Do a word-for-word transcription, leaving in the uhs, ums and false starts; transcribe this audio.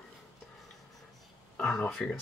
I don't know if you're gonna